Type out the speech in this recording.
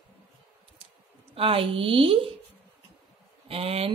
I N.